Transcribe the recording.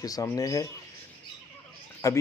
के सामने है। अभी।